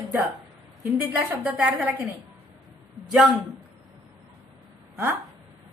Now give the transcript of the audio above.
युद्ध. हिंदीतला शब्द तयार झाला की नाही? जंग. हा.